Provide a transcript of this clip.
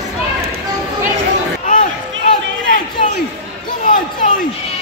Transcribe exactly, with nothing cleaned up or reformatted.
Up, up, get out, Joey! Come on, Joey!